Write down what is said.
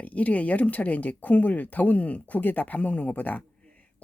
이렇게 여름철에 이제 국물 더운 국에다 밥 먹는 것보다.